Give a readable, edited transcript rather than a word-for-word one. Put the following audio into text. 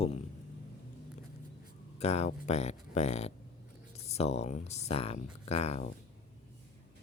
ม 988239